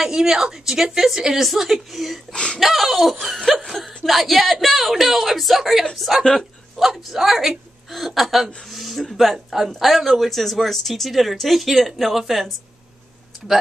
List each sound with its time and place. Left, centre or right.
0.0 s a woman's voice: centre
2.3 s speech: left
2.6 s a woman's voice: centre